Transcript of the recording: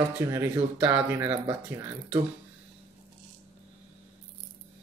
Ottimi risultati nell'abbattimento.